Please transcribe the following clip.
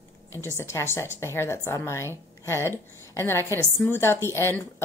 And just attach that to the hair that's on my head. And then I kind of smooth out the end.